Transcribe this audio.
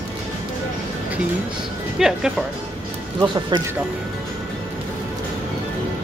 Teas. Yeah, go for it. There's also fridge stuff.